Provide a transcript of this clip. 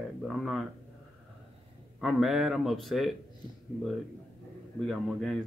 But I'm not. I'm mad. I'm upset. But we got more games.